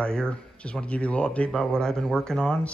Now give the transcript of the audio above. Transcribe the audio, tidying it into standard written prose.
Here, just want to give you a little update about what I've been working on.